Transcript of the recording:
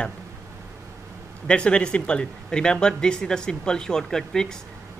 That's a very simple. Remember, this is a simple shortcut tricks.